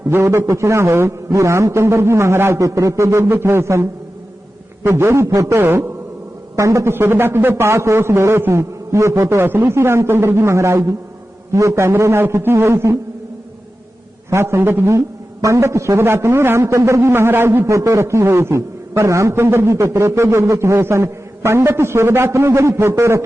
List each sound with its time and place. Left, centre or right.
0.1 s speech: right
6.9 s speech: right
14.3 s speech: right
17.7 s speech: right